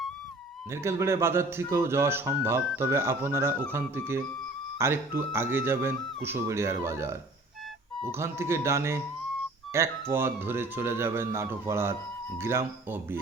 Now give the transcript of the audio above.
নারকেলবেড়িয়া বাজার থেকেও যাওয়া সম্ভব, তবে আপনারা ওখান থেকে আরেকটু আগে যাবেন কুশোবেড়িয়ার বাজার। ওখান থেকে ডানে এক পথ ধরে চলে যাবেন নাটোপাড়ার গ্রাম ও বিল।